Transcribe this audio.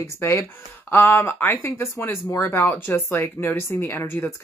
Babe. I think this one is more about just like noticing the energy that's